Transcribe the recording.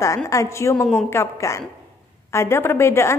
Acio mengungkapkan, ada perbedaan.